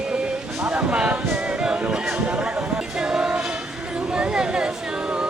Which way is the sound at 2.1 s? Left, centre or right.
Right.